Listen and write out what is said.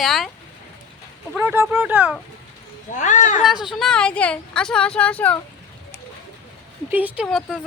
আয়, উপরে ওঠো, উপরে ওঠো, উপরে আসো শোনা, এই যে আসো আসো আসো, বৃষ্টি পড়তেছে।